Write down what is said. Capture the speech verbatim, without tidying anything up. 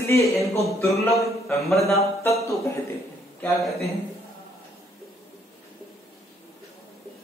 इसलिए इनको दुर्लभ मृदा तत्व कहते हैं। क्या कहते हैं?